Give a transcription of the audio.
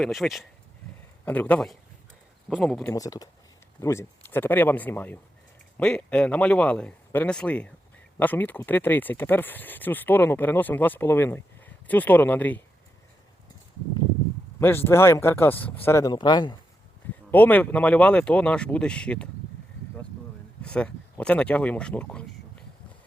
Швидше. Андрюх, давай. Бо знову будемо це тут. Друзі, це тепер я вам знімаю. Ми намалювали, перенесли нашу мітку 3,30. Тепер в цю сторону переносимо 2,5. В цю сторону, Андрій. Ми ж здвигаємо каркас всередину, правильно? То ми намалювали, то наш буде щит. 2,5. Все. Оце натягуємо шнурку. Хорошо.